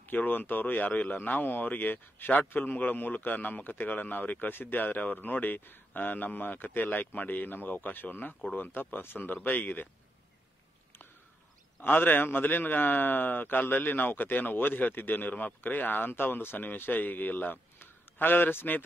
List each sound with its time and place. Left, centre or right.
0.1 s a man's voice: left
11.8 s a man's voice: left
17.7 s a sound: left